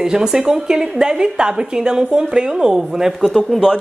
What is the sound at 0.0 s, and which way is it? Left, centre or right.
A woman's voice, centre.